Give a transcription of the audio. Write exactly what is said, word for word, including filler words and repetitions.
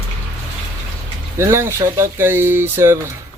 Yun lang, shoutout kay Sir.